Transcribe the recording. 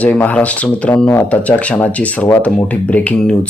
जय महाराष्ट्र मित्रांनो, आताच्या क्षणाची सर्वात मोठी ब्रेकिंग न्यूज.